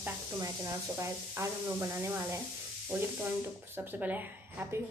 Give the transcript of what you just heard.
Back to my channel. So guys, आज हम लोग बनाने वाले हैं होली ड्राइंग। तो सबसे पहले हैप्पी।